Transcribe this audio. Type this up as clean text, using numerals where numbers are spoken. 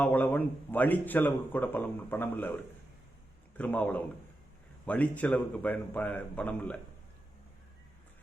திருமாவளவன் வழிச்செலவுக்கு கூட பணம் இல்லை அவருக்கு. திருமாவளவனுக்கு வழிச்செலவுக்கு பணம் இல்லை.